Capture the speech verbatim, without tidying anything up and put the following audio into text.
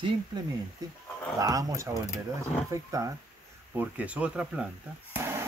Simplemente vamos a volver a desinfectar porque es otra planta.